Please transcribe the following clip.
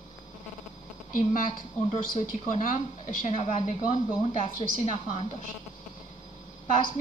این متن اون رو صوتی کنم، شنوندگان به اون دسترسی نخواهند داشت. پس.